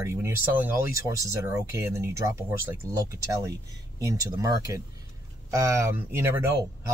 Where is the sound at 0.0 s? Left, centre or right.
Centre.